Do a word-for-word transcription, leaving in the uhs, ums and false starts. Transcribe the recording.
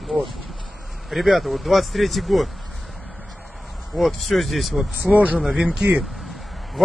Вот. Ребята, вот двадцать третий год. Вот все здесь вот сложено, венки.